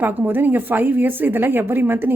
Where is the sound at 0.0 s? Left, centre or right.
Right.